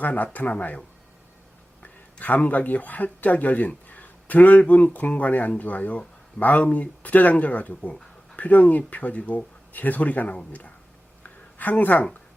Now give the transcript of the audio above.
나타나나요? 감각이 활짝 열린 드넓은 공간에 안주하여 마음이 부자장자가 되고 표정이 펴지고 제소리가 나옵니다. 항상